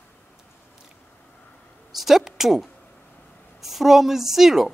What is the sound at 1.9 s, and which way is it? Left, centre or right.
A man's voice, centre.